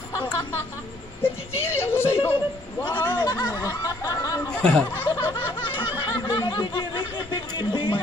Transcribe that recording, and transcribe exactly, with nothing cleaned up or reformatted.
Nagkikiri ako sa'yo. Wow! Nagkikiri, ngiti-ngiti.